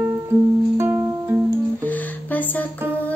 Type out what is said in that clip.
Pas aku.